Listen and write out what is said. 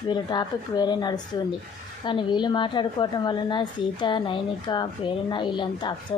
వీళ్ళ టాపిక్ వేరే నడుస్తుంది. కానీ వీళ్ళు మాట్లాడుకోవటం వలన సీత, నైనిక, ప్రేరణ వీళ్ళంతా అప్సెట్.